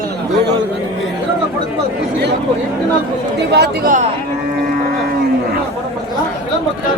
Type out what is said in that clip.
ஒரு 8 நாள். விளம்பரத்துக்காக.